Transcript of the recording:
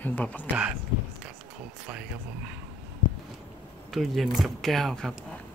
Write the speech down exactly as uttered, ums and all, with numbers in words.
เครื่องปรับอากาศกับโคมไฟครับผม ตู้เย็นกับแก้วครับ